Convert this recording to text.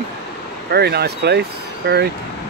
Very nice place, very